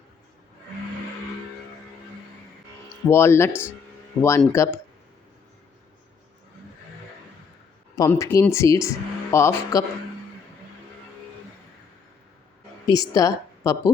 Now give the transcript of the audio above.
Walnuts 1 cup, pumpkin seeds half cup, పిస్తా పప్పు.